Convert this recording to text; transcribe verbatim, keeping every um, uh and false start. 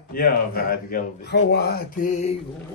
يا بعد قلبي. خواتي.